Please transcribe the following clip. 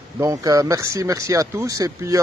Donc merci, merci à tous. Et puis.